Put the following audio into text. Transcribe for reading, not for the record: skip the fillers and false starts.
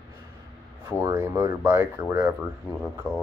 for a motorbike or whatever you want to call